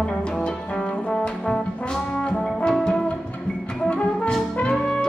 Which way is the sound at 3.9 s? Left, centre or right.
Left.